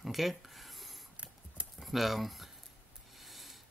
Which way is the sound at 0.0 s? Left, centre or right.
Centre.